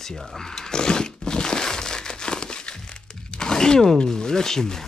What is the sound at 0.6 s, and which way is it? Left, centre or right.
Crumpling, centre.